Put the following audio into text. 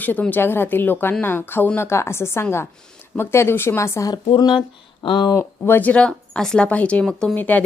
तुमच्या घरातील लोकांना खाऊ नका असं सांगा. मग त्या दिवशी मांसाहार पूर्ण वज्र असला पाहिजे. मग तुम्ही त्या